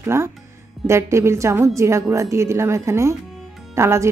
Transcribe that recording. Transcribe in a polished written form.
1.5 table চামচ জিরা গুঁড়া দিয়ে দিলাম এখানে, টালা।